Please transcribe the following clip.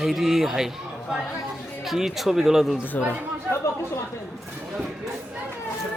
রে হাই, কি ছবি তোলা তুলতেছে ওরা।